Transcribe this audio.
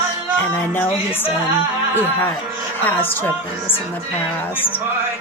And I know he has to have done this in the past.